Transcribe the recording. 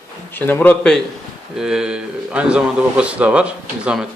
Şimdi Murat Bey aynı zamanda babası da var. Nizamettin.